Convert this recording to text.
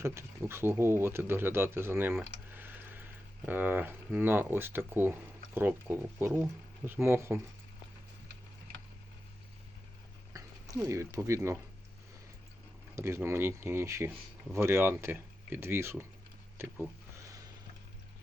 Обслуговувати, доглядати за ними. На ось таку пробкову кору з мохом. Ну і відповідно різноманітні інші варіанти підвісу, типу.